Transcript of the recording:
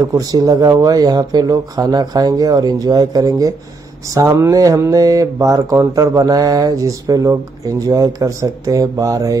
कुर्सी लगा हुआ है, यहाँ पे लोग खाना खाएंगे और एंजॉय करेंगे। सामने हमने बार काउंटर बनाया है जिसपे लोग एंजॉय कर सकते हैं। बार है।